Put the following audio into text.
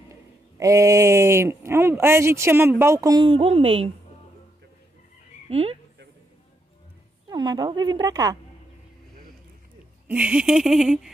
A gente chama balcão gourmet. Hum? Não, mas vai vir pra cá.